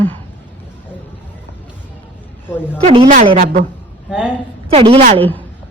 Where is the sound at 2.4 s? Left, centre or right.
Centre.